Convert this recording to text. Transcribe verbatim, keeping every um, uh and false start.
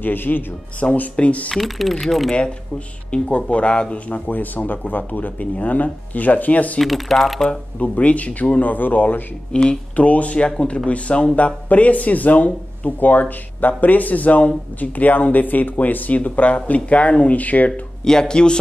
De Egídio são os princípios geométricos incorporados na correção da curvatura peniana, que já tinha sido capa do British Journal of Urology e trouxe a contribuição da precisão do corte, da precisão de criar um defeito conhecido para aplicar no enxerto. E aqui o